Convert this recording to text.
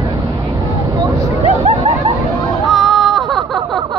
Oh.